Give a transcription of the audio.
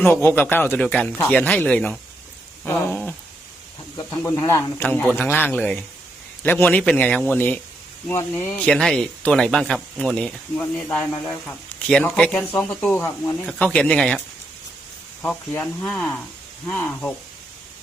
6 6กับ9ตัวเดียวกัน ครับ เขียนให้เลยเนาะอ๋อ ก็ทั้งบนทั้งล่างนะ ทั้งบนทั้งล่างเลย แล้วงวดนี้เป็นไงครับงวดนี้ งวดนี้ เขียนให้ตัวไหนบ้างครับงวดนี้ งวดนี้ได้มาแล้วครับ เขียน เขาเขียนสองประตูครับงวดนี้ เขาเขียนยังไงครับ เขาเขียน556